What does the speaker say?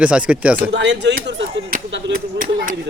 Size করতে আছে।